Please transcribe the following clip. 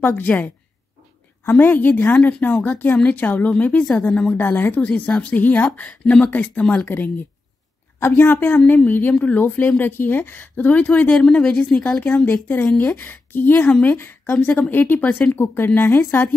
पक जाए। हमें ये ध्यान रखना होगा कि हमने चावलों में भी ज़्यादा नमक डाला है, तो उस हिसाब से ही आप नमक का इस्तेमाल करेंगे। अब यहाँ पे हमने medium to low flame रखी है, तो थोड़ी थोड़ी देर में ना वेजेस निकाल के हम देखते रहेंगे कि ये हमें कम से कम 80% कुक करना है। साथ ही।